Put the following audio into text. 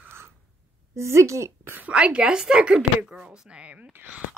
Ziggy. I guess that could be a girl's name.